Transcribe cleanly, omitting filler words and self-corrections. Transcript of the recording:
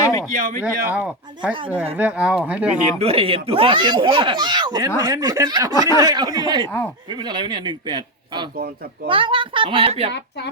ไม่เกี่ยวไม่เกี่ยว เอาให้เลือกเอาให้เลือก เห็นด้วยเห็นตัวเห็นตัวเห็นเห็นเห็นเอานี่เลยเอานี่เลย เอา เฮ้ยมันอะไรวะเนี่ย18เอา ก่อนจับก่อน วางวาง เอามาให้เปรียบ